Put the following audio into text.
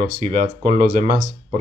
Generosidad con los demás.